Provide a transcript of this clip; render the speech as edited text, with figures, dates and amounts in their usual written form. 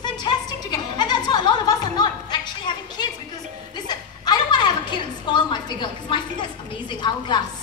Fantastic to get. And that's why a lot of us are not actually having kids because, listen, I don't want to have a kid and spoil my figure because my figure is amazing, hourglass.